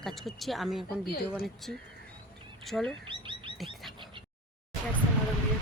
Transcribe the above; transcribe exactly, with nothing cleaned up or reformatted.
কাজ করছি, আমি এখন ভিডিও বানাচ্ছি। চলো দেখতে থাকো।